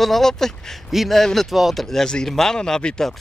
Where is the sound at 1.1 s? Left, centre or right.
Centre.